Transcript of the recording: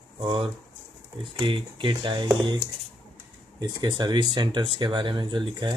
और इसकी किट आएगी एक, इसके सर्विस सेंटर्स के बारे में जो लिखा है।